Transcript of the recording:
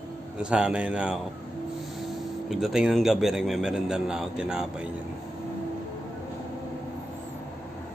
Nasanay na ako. Pagdating ng gabi, nagmemerenda na ako, tinapay niyan.